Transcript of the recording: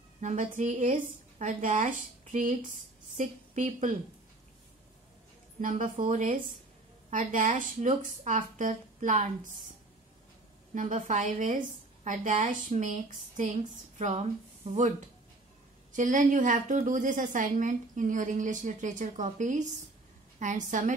Number 3 is a dash treats sick people. Number 4 is a dash looks after plants. Number 5 is a dash makes things from wood. Children, you have to do this assignment in your English literature copies and submit.